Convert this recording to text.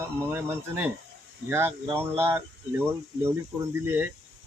मंगळे मंचने ह्या ग्राउंडला लेवलिंग करून दिली आहे.